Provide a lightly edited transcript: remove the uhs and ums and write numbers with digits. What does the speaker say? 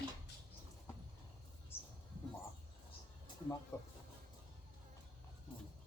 หมา หมาก็